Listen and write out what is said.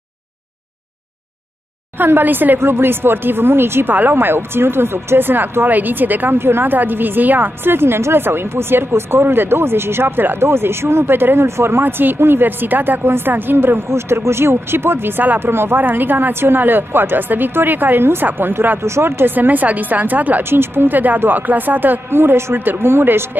Handbalistele clubului sportiv municipal au mai obținut un succes în actuala ediție de campionat a Diviziei A. Slătinencele s-au impus ieri cu scorul de 27-21 pe terenul formației Universitatea Constantin Brâncuși Târgu Jiu și pot visa la promovarea în Liga Națională. Cu această victorie, care nu s-a conturat ușor, CSM s-a distanțat la 5 puncte de a doua clasată, Mureșul Târgu Mureș.